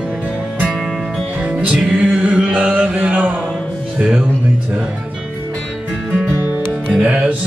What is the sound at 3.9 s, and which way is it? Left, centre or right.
Speech, right.